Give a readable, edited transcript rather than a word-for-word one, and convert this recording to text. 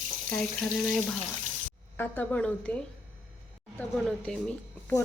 काय खरं नाही भावा. आता बनवते मी.